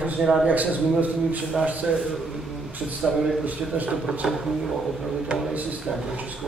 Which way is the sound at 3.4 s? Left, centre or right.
Right.